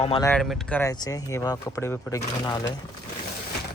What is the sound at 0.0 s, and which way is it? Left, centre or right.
Speech, centre.